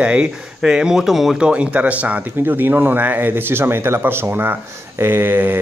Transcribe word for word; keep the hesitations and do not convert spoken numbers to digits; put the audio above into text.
Eh, molto molto interessanti. Quindi Odino non è decisamente la persona eh,